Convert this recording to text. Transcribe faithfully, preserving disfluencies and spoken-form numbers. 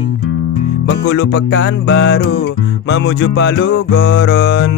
Bengkulu Pekanbaru, Mamuju Palu Goron.